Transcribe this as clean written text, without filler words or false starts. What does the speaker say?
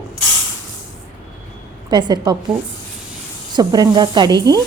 పెసరపప్పు శుభ్రంగా కడిగి.